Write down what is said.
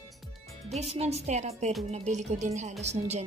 This Monstera Peru, nabili ko din halos nung.